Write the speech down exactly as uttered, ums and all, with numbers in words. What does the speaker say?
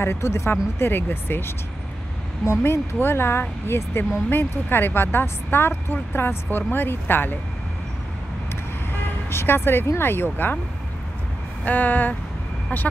Care tu de fapt nu te regăsești, momentul ăla este momentul care va da startul transformării tale. Și ca să revin la yoga, așa.